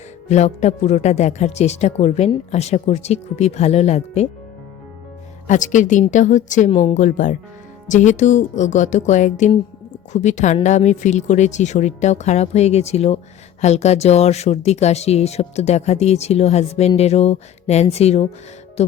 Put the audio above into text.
ব্লগটা পুরোটা দেখার চেষ্টা করবেন, আশা করছি খুবই ভালো লাগবে। আজকের দিনটা হচ্ছে মঙ্গলবার। যেহেতু গত কয়েকদিন খুবই ঠান্ডা আমি ফিল করেছি, শরীরটাও খারাপ হয়ে গেছিলো, হালকা জ্বর, সর্দি, কাশি এইসব তো দেখা দিয়েছিল হাজব্যান্ডেরও, ন্যান্সিরও। তো।